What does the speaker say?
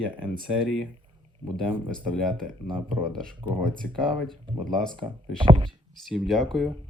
N-серії будемо виставляти на продаж. Кого цікавить, будь ласка, пишіть. Всім дякую.